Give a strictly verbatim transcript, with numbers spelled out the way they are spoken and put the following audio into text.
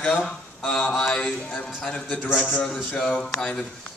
Uh, I am kind of the director of the show, kind of.